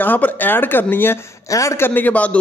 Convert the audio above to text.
यहाँ पर ऐड करनी है। ऐड करने के बाद।